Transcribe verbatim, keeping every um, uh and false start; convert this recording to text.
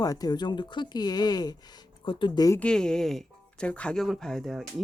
같아요. 이 정도 크기에 그것도 네 개에 제가 가격을 봐야 돼요.